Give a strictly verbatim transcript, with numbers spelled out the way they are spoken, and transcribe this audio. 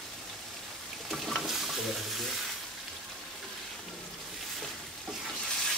Coba aja.